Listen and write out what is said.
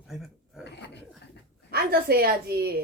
앉아서 해야지.